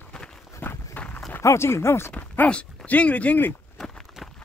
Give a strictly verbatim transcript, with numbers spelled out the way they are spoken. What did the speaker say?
Vamos, Chingli, vamos, vamos. Chingli, Chingli.